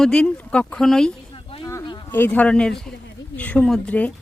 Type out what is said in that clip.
দিন কখনোই এই ধরনের সমুদ্রে।